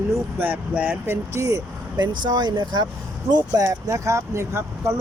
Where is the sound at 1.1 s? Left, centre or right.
Right.